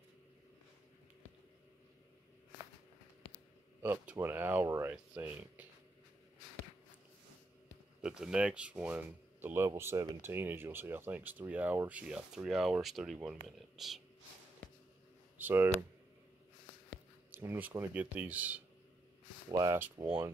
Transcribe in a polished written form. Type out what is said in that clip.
Up to an hour, I think. But the next one, the level 17, as you'll see, I think it's 3 hours. Yeah, 3 hours, 31 minutes. So I'm just going to get these last ones.